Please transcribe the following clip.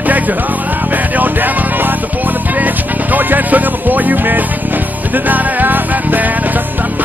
Takes you home and I'm in your devil wants before the bitch. No chance looking before you miss. This is not a happy man. It's just a